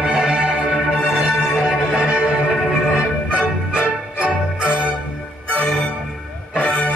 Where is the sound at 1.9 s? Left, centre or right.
Right.